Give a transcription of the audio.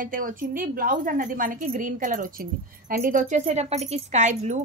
అయితే వచ్చింది. బ్లౌజ్ అన్నది మనకి గ్రీన్ కలర్ వచ్చింది. అండ్ ఇది వచ్చేసేటప్పటికి స్కై బ్లూ.